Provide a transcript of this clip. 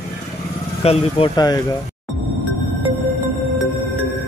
कल रिपोर्ट आएगा।